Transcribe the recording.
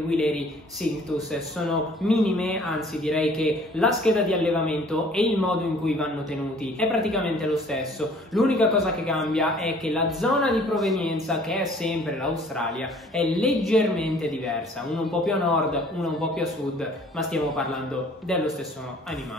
Wheeleri Cinctus sono minime, anzi direi che la scheda di allevamento e il modo in cui vanno tenuti è praticamente lo stesso. L'unica cosa che cambia è che la zona di provenienza, che è sempre l'Australia, è leggermente diversa, uno un po' più a nord, uno un po' più a sud, ma stiamo parlando dello stesso animale.